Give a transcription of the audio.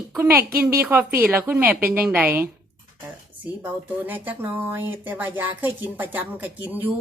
คุณแม่กินบีคอฟฟี่แล้วคุณแม่เป็นจังได ก็สีเบาตัวแน่จักหน้อย แต่ว่ายาเคยกินประจำก็กินอยู่